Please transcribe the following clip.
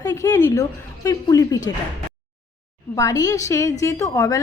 খেয়ে নিল ওই পুলি পিঠেটা। বাড়ি এসে যেহেতু অবেলা।